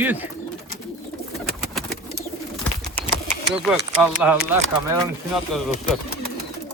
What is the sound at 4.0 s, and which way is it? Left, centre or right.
Speech, centre.